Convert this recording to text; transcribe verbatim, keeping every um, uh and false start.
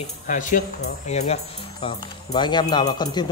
Hai chiếc đó, anh em nhé. À, và anh em nào mà cần thêm.